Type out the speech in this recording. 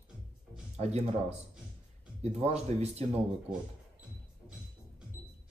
Один раз. И дважды ввести новый код.